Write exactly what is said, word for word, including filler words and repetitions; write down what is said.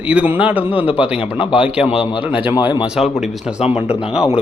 இதுக்கு முன்னாடி இருந்து வந்து பார்த்தீங்க அப்படின்னா பாக்கியா முத முதல்ல நிஜமாவே மசால் பொடி பிஸ்னஸ் தான் பண்ணிருந்தாங்க. அவங்களுக்கு.